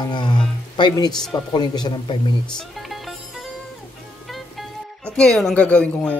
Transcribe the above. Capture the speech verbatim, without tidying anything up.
five minutes. Papakuluin ko siya ng five minutes. At ngayon, ang gagawin ko ngayon